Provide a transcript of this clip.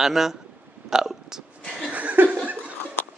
Ana out.